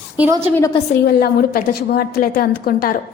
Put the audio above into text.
ఈ రోజు మీరు ఒక స్త్రీ వల్ల మూడు పెద్ద శుభవార్తలు అయితే అందుకుంటారు.